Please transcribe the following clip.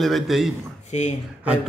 LBTI. Sí. A